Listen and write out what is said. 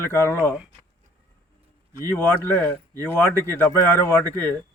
కాలంలో ఈ వార్డుకి 76వ వార్డుకి.